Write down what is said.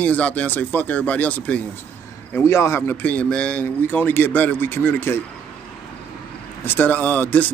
Out there and say fuck everybody else's opinions. And we all have an opinion, man. We can only get better if we communicate. Instead of dissing.